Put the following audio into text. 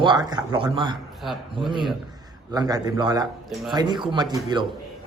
ว่าอากาศร้อนมาก ครับปกติครับ ร่างกายเต็มร้อยแล้ว เต็มร้อย ไฟต์นี้คุมมากี่กิโล